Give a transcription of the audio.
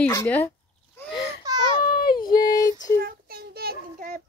Ai, gente. Tem dedo, então é.